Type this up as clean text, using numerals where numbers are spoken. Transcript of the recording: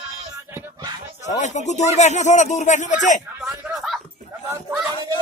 शाबाश पंकू, दूर बैठना, थोड़ा दूर बैठना बच्चे।